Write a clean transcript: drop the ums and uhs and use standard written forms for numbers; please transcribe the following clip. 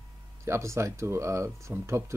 The upper side to from top to